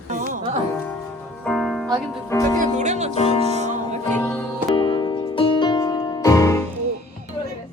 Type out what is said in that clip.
아 근데 그냥 노래만 좋아하는 거야.